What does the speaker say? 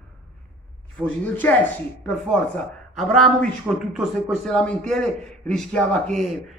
Tifosi del Chelsea, per forza. Abramovich con tutte queste lamentele rischiava che